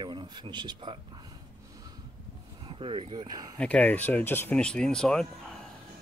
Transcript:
When I finish this part. Very good. Okay, so just finished the inside.